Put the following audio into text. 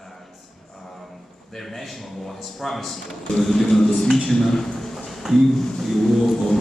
That their national law has primacy over Людина досвідчена і його.